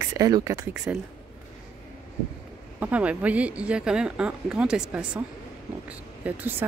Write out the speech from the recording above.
XL au 4XL. Enfin bref, vous voyez, il y a quand même un grand espace. Hein. Donc, il y a tout ça.